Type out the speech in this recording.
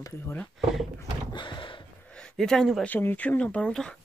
Un peu, voilà. Je vais faire une nouvelle chaîne YouTube dans pas longtemps.